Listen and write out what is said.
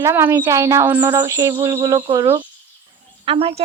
আমি চাই না অন্যরাও সেই ভুলগুলো করুক। আমার।